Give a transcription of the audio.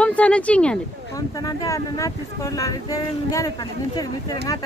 ཁོམ་ཙ་ན་ཅི་ཉན་ནི། ཁོམ་ཙ་ན་དེ་ཨ་ན་ན་ཏི་སྐོར་ལ་རེ་དེ་ཉན་ནི་པ་ལེ་ཉིན་ཅེ་མི་ཅེ་ང་།